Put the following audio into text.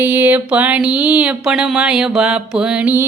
ये पाणी पण माय बापणी.